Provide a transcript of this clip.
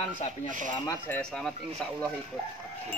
Sapinya selamat, saya selamat, insya Allah ikut.